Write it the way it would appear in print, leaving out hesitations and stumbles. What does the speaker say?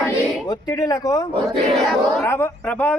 ఒత్తిడిలకు ప్రభావితం.